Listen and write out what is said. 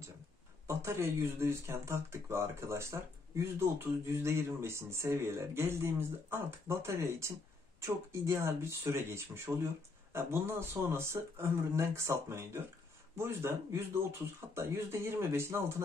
Batarya %100 iken taktık ve arkadaşlar %30, %25. Seviyeler geldiğimizde artık batarya için çok ideal bir süre geçmiş oluyor. Yani bundan sonrası ömründen kısaltmaya gidiyor. Bu yüzden %30 hatta %25'in altına.